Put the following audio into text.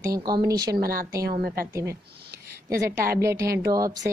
हैं, कॉम्बिनेशन बनाते हैं होम्योपैथी में, जैसे टैबलेट हैं, ड्रॉप्स है।